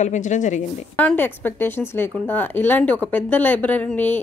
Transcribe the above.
కల్పించడం జరిగింది. ఎలాంటి ఎక్స్పెక్టేషన్స్ లేకుండా ఇలాంటి ఒక పెద్ద లైబ్రరీని